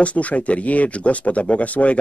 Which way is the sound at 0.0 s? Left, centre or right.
Left.